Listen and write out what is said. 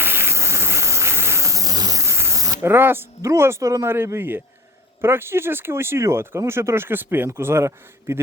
Раз, друга сторона риби є. Практично осільотка. Ну, ще трошки спинку зараз.